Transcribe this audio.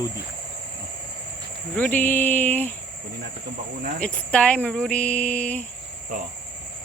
Rudy. Rudy! Kunin natin itong bakuna. It's time, Rudy! Ito.